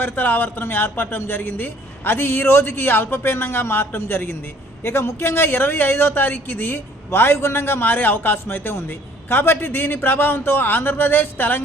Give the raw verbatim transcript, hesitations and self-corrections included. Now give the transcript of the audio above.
ఉపరితల ఆవర్తనం ఏర్పడటం జరిగింది. అది ఈ రోజుకి అల్పపీడనంగా మారటం జరిగింది. ఇక ముఖ్యంగా ఇరవై ఐదో తారీఖు ఇది వాయుగుండంగా మారే అవకాశం అయితే ఉంది. కాబట్టి దీని ప్రభావంతో ఆంధ్రప్రదేశ్, తెలంగాణ.